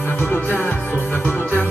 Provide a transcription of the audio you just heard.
なことじゃそんなことじゃ。